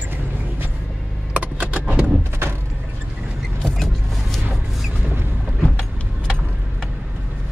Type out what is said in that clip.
(no speech)